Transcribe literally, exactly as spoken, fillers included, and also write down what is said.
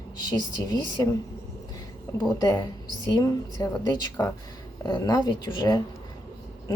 шість і вісім буде, сім, це водичка навіть уже.